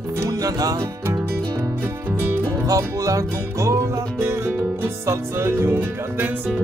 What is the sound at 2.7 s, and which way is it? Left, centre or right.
Music, right.